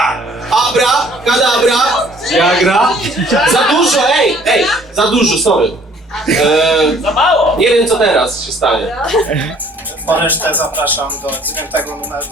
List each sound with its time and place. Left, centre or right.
0.0 s music: centre
6.1 s a man's voice: centre
10.1 s speech: right